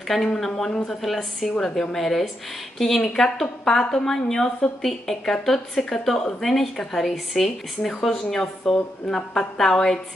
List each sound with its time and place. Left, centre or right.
0.1 s speech: centre
0.7 s a woman's voice: centre
1.0 s a woman's voice: centre